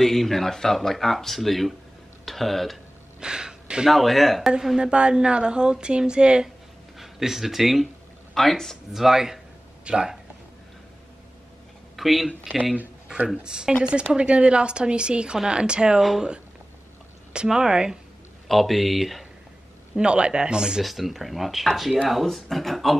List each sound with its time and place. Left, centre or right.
0.0 s speech: centre
3.2 s gasp: centre
3.9 s speech: centre
4.7 s speech: centre
7.0 s speech: centre
8.9 s a woman's voice: centre
12.0 s speech: centre
13.4 s a woman's voice: centre
16.0 s speech: centre
17.3 s speech: centre
18.5 s speech: centre
20.0 s speech: centre
20.8 s speech: centre